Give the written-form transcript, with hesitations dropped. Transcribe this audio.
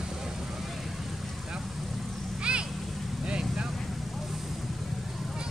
Ê, stop.